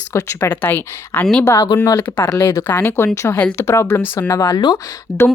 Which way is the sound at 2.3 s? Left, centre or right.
Left.